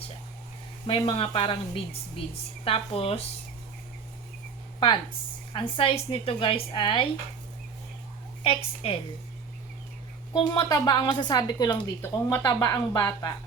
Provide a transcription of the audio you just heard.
Siya. May mga parang beads beads. Tapos, pants. Ang size nito, guys, ay XL. Kung mataba ang masasabi ko lang dito, kung mataba ang bata,